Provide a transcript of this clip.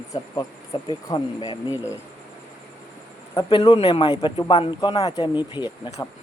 สเปคคอนแบบนี้เลย ถ้าเป็นรุ่นใหม่ๆ ปัจจุบันก็น่าจะมีเพจนะครับ